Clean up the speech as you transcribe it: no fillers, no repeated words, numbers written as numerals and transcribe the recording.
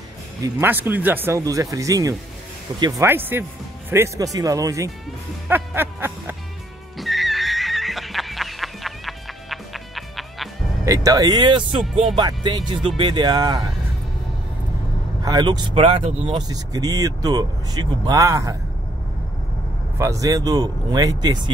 De masculinização do Zé Frizinho, porque vai ser fresco assim lá longe, hein? Então é isso, combatentes do BDA. Hilux Prata do nosso inscrito Chico Barra, fazendo um RTC.